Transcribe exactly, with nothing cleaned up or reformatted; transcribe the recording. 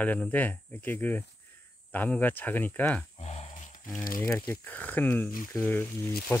달렸는데 이렇게 그 나무가 작으니까 아. 어, 얘가 이렇게 큰 그 이 버섯.